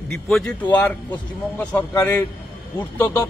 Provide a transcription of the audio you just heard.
Deposit work Paschimbanga সরকারের পূর্ত।